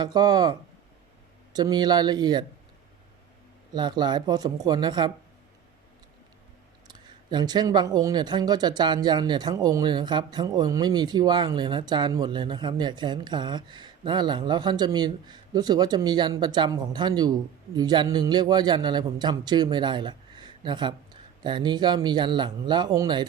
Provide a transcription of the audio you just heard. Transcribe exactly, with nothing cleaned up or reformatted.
ก็ จะมีรายละเอียด หลากหลายพอสมควรนะครับ อย่างเช่นบางองค์เนี่ยท่านก็จะจานยันเนี่ยทั้งองค์เลยนะครับ ทั้งองค์ไม่มีที่ว่างเลยนะจานหมดเลยนะครับเนี่ยแขนขาหน้าหลังแล้วท่านจะมีรู้สึกว่าจะมียันประจำของท่านอยู่อยู่ยันหนึ่งเรียกว่ายันอะไรผมจำชื่อไม่ได้ละ นะครับ แต่อันนี้ก็มียันหลังแล้วองค์ไหน